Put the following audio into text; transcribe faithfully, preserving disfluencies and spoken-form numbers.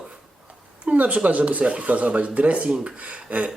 Na przykład, żeby sobie aplikować dressing,